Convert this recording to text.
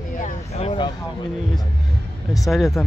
Esa área también.